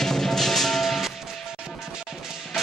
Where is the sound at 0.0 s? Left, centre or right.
Centre.